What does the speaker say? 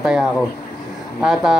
Taya ko. At